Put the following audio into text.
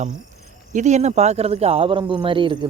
இது என்ன பார்க்குறதுக்கு ஆவரம்பு மாதிரி இருக்குது.